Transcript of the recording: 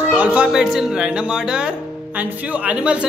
Alphabets in random order and few animals.